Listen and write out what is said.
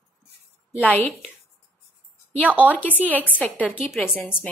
Light या और किसी एक्स फैक्टर की प्रेजेंस में।